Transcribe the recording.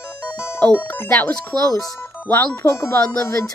Oh, that was close. Wild Pokemon live in